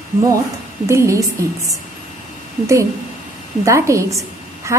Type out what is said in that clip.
Moth, they lays eggs. Then that eggs hatch.